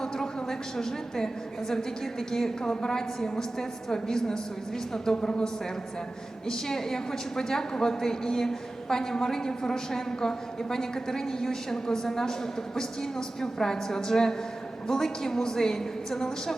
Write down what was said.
Трохи легше жити завдяки такій колаборації мистецтва, бізнесу і, звісно, доброго серця. І ще я хочу подякувати і пані Марині Порошенко, і пані Катерині Ющенко за нашу таку постійну співпрацю. Адже великий музей – це не лише